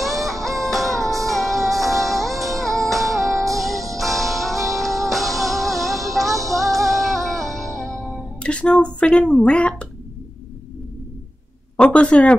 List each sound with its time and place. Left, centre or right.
0.0 s music: centre
2.3 s music: right
2.6 s music: centre
8.4 s a sound: centre
9.4 s speech: centre
11.7 s speech: centre